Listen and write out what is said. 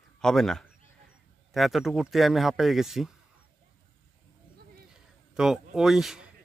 হবে না। তা এতটুকু উঠতে আমি হাঁপিয়ে গেছি। তো ওই।